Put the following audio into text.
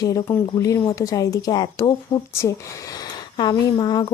এরকম গুলির মতো চারিদিকে এত ফুটছে। আমি মা।